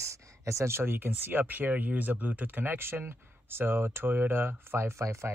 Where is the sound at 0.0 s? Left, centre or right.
Right.